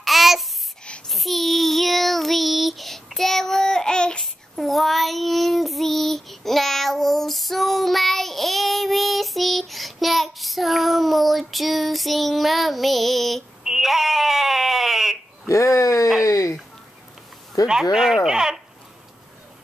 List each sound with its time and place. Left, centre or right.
0.0 s babbling: centre
1.0 s child singing: centre
4.2 s child singing: centre
13.7 s bleat: centre
15.4 s a sound: left
17.6 s speech: centre